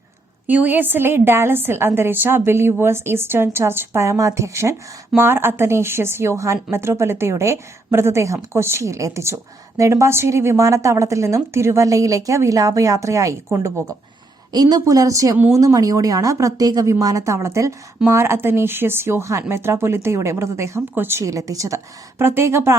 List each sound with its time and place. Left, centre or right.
0.4 s a woman's voice: right
14.5 s a woman's voice: right
21.2 s speech: right
22.2 s a woman's voice: right